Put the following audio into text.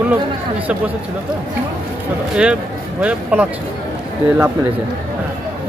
অন্য এসে বসেছিল তো এ ভয়ে পালাচ্ছিল। লাফ মেরেছে। হ্যাঁ।